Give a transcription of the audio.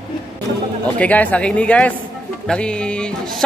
Okey guys, hari ini guys dari.